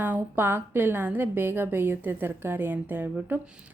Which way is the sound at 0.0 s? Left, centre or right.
Right.